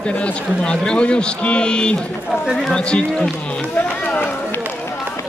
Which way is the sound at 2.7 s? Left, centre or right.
Centre.